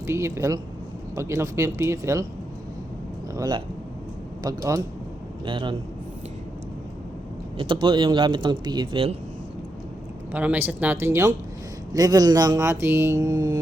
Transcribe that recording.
PFL. Pag in-off ko yung PFL, wala. Pag on, meron. Ito po yung gamit ng PFL para ma-set natin yung level ng ating